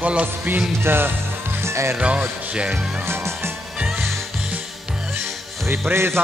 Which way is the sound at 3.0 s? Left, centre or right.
Right.